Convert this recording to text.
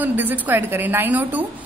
Digits को add करें, 9 और 2।